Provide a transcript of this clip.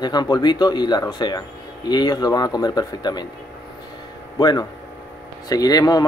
Dejan polvito y la rocean y ellos lo van a comer perfectamente. Bueno, seguiremos.